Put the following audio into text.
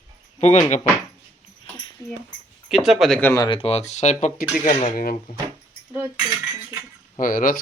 फुगन का पण? किती चपात्या करणार आहे तू आज? स्वयंपाक किती करणार आहे नेमकं? रोज. होय, रोज.